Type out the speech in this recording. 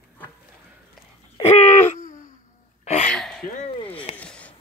Okay.